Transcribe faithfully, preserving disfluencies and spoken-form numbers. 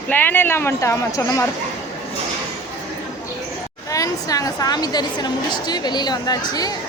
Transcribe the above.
பிளானே இல்லாமல் வந்துட்டோம். ஆமாம், சொன்ன மாதிரி. ஃப்ரெண்ட்ஸ், நாங்கள் சாமி தரிசனம் முடிச்சுட்டு வெளியில் வந்தாச்சு.